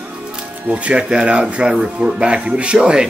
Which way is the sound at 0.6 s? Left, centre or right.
Right.